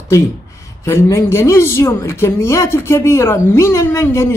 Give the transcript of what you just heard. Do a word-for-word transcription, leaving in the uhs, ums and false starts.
الطين. فالمنغنيزيوم، الكميات الكبيرة من المنغنيزيوم.